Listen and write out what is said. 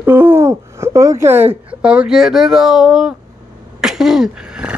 Oh, okay. I'm getting it all.